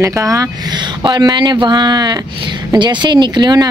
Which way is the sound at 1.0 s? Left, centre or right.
Right.